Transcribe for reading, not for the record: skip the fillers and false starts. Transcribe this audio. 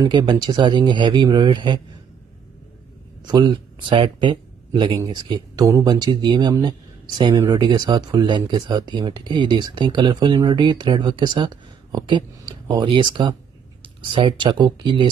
के बंचेस आ जाएंगे, heavy embroidered है, फुल साइड पे लगेंगे इसके। दोनों बंचेस दिए हुए हमने सेम एम्ब्रॉयडरी के साथ, फुल लेंथ के साथ दिए हुए, ठीक है। ये देख सकते हैं colourful embroidery thread work के साथ, ओके। और ये इसका साइड चाको की लेस।